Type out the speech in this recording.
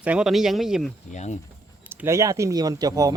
แสดงว่าตอนนี้ยังไม่อิ่ม ยัง แล้วหญ้าที่มีมันจะพอไหม